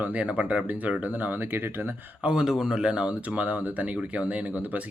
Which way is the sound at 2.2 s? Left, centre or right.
Centre.